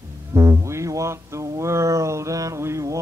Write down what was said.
We want the world and we want.